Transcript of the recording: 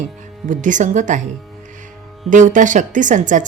बुद्धिसंगत आहे. देवता शक्तिसंचाचे.